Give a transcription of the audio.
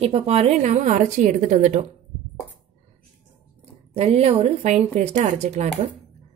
இப்போ பாருங்கள், நாம் அரைச்சி எடுத்துகிட்டு வந்துட்டோம். நல்ல ஒரு ஃபைன் பேஸ்ட்டாக அரைச்சிக்கலாம். இப்போ.